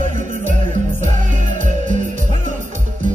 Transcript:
Yo te lo voy a mostrar. Bueno.